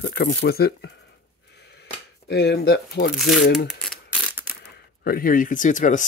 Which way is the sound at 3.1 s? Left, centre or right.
Centre.